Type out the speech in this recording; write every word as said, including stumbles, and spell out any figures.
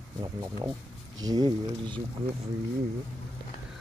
Nom nom nom. Yeah, this is so good for you.